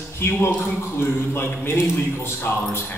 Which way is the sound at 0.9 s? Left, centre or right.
Left.